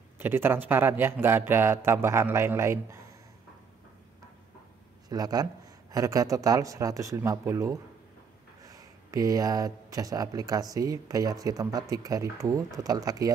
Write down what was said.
Jadi transparan ya, nggak ada tambahan lain-lain. Silakan. Harga total 150, biaya jasa aplikasi bayar di tempat 3000, total tagihan.